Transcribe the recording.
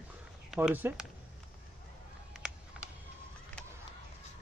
और इसे।